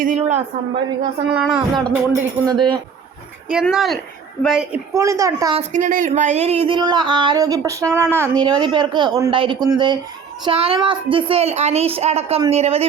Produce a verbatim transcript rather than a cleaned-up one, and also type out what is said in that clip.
രീതിയിലുള്ള സംഭവ വികാസങ്ങളാണ് നടന്നുകൊണ്ടിരിക്കുന്നത്. എന്നാൽ ഇപ്പോൾ ഇതാ ടാസ്കിനിടയിൽ വലിയ രീതിയിലുള്ള ആരോഗ്യ പ്രശ്നങ്ങളാണ് നിരവധി പേർക്ക് ഉണ്ടായിരിക്കുന്നത്. ഷാനവാസ്, ജിസേൽ, അനീഷ് അടക്കം നിരവധി.